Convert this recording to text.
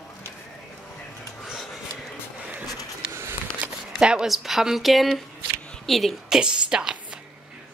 That was Pumpkin eating this stuff.